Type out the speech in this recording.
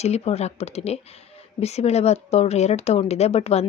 Chilli powder ಹಾಕ್ಬಿಡ್ತೀನಿ. Bisibelebath powder 2 ತೊಗೊಂಡಿದ್ದೆ, but ಒಂದು.